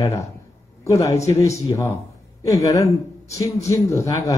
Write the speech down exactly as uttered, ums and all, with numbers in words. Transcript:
啦，过来这个是吼，应该咱轻轻就他个。